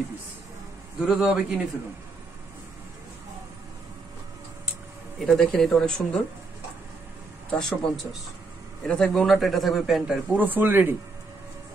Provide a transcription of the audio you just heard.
Piece দ্রুতভাবে কিনে ফেলুন। এটা দেখেন, এটা অনেক সুন্দর, 450। এটা থাকবে ওনাটা, এটা থাকবে প্যান্টটা, পুরো ফুল রেডি।